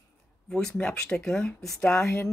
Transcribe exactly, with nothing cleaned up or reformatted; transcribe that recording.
wo ich es mir abstecke. Bis dahin.